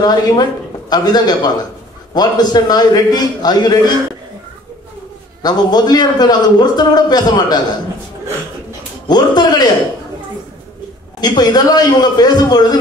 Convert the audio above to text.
Argument? அப்படிதான் கேட்பாங்க. What Mister Nai Reddy, are you ready? நம்ம முதலியார் பேர் அங்க ஒருத்தர் கூட பேச மாட்டாங்க, ஒருத்தர் கிடையாது. இப்ப இதெல்லாம் இவங்க பேசும்பொழுது.